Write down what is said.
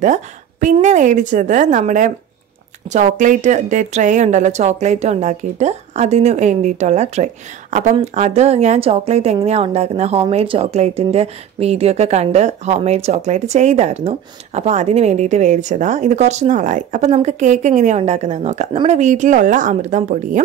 പിന്നെ മേടിച്ചത് നമ്മുടെ ചോക്ലേറ്റിന്റെ ട്രേ ഉണ്ടല്ലോ, ചോക്ലേറ്റ് ഉണ്ടാക്കിയിട്ട് അതിന് വേണ്ടിയിട്ടുള്ള ട്രേ. അപ്പം അത് ഞാൻ ചോക്ലേറ്റ് എങ്ങനെയാണ് ഉണ്ടാക്കുന്നത്, ഹോം മെയ്ഡ് ചോക്ലേറ്റിന്റെ വീഡിയോ ഒക്കെ കണ്ട് home made chocolate ചെയ്തായിരുന്നു. അപ്പോൾ അതിന് വേണ്ടിയിട്ട് മേടിച്ചതാണ്. ഇത് കുറച്ച് നാളായി. അപ്പം നമുക്ക് കേക്ക് എങ്ങനെയാണ് ഉണ്ടാക്കുന്നതെന്ന് നോക്കാം. നമ്മുടെ വീട്ടിലുള്ള അമൃതം പൊടിയും